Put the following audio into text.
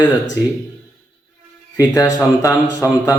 যাচ্ছি। পিতা সন্তান, সন্তান।